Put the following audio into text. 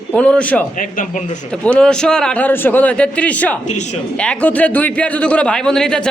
1500। একদম 1500। তো 1500 আর 1800 কত হয়? 3300। 3000। একত্রে দুই পেয়ার যদি কোনো ভাই বন্ধু নিতে চায়।